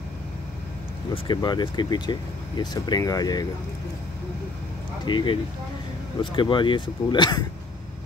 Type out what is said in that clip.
उसके बाद इसके पीछे ये स्प्रिंग आ जाएगा, ठीक है जी। उसके बाद ये स्पूल है।